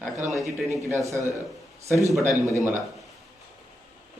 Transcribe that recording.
11 महिन्याची ट्रेनिंग केली सर्व्हिस बटालियनमध्ये मला.